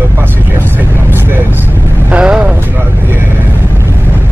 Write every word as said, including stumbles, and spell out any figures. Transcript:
Buses, you have to take them upstairs. Oh. You know, yeah.